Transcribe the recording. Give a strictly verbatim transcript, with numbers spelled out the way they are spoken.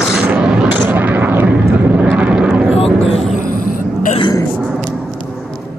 Okay.